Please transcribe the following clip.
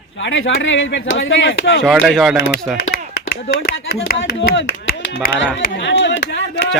Short आहे, short रे, वेल पेट. Short आहे, short आहे, मस्त. दोन टाकायचे बाहेर, दोन. 12.